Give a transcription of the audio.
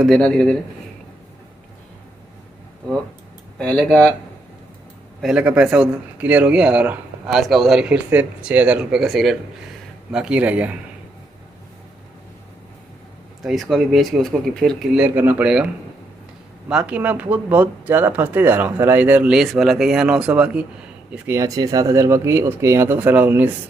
देना धीरे धीरे। तो पहले का पैसा क्लियर हो गया और आज का उधारी फिर से 6000 रुपये का सिगरेट बाकी रह गया। तो इसको अभी बेच के उसको फिर क्लियर करना पड़ेगा। बाकी मैं बहुत बहुत ज़्यादा फंसते जा रहा हूँ साला। इधर लेस वाला के यहाँ 900 बाकी, इसके यहाँ 6-7 हज़ार बाकी, उसके यहाँ तो साला 19।